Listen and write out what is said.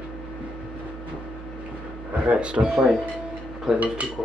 Alright, start playing. Play those two chords.